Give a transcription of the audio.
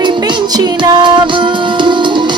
విడిపించినావు.